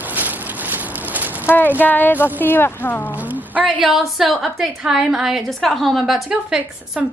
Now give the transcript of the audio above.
All right guys, I'll see you at home. All right y'all, so update time. I just got home. I'm about to go fix some